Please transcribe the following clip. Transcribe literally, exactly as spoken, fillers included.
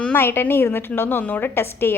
നന്നായിട്ട് തന്നെ ഇരുന്നിട്ടുണ്ടോ എന്ന് ഒന്നുകൂടെ ടെസ്റ്റ് ചെയ്യാം.